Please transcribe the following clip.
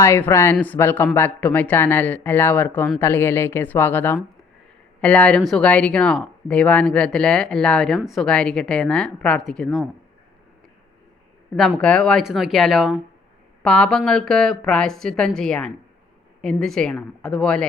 Hi friends, welcome back to my channel. എല്ലാവർക്കും തളികയിലേക്ക് സ്വാഗതം. എല്ലാവരും സുഖമായിരിക്കണോ? ദൈവാനുഗ്രഹത്തിൽ എല്ലാവരും സുഖമായിരിക്കട്ടെ എന്ന് പ്രാർത്ഥിക്കുന്നു. ഇത് നമുക്ക് വായിച്ചു നോക്കിയാലോ? പാപങ്ങൾക്ക് പ്രായശ്ചിത്തം ചെയ്യാൻ എന്ത് ചെയ്യണം? അതുപോലെ.